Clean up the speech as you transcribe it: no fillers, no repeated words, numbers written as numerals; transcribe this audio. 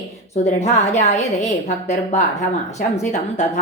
സുദൃഢാ ജായതേ ഭക്തിർബാഢമാശംസിതം തഥാ.